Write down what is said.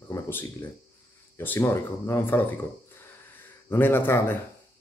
Ma com'è possibile? È ossimorico? No, è un falotico. Non è Natale.